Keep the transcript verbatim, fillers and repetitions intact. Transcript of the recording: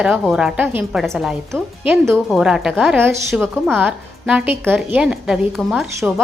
ಹೋರಾಟ ಹಿಂಪಡೆಸಲಾಯಿತು ಎಂದು ಹೋರಾಟಗಾರ ಶಿವಕುಮಾರ್ ನಾಟಿಕರ್, ಎನ್ ರವಿಕುಮಾರ್, ಶೋಭಾ.